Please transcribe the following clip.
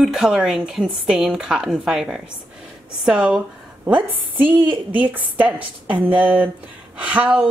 Food coloring can stain cotton fibers. So let's see the extent and the how